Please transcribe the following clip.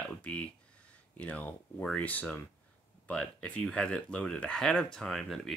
That would be, you know, worrisome. But if you had it loaded ahead of time, then it'd be